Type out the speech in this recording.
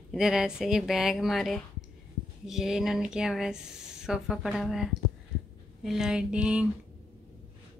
इधर ऐसे ये बैग हमारे, ये इन्होंने किया हुआ है, सोफ़ा पड़ा हुआ है, लाइटिंग।